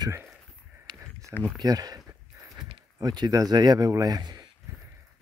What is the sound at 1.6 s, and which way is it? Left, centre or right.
Speech, right.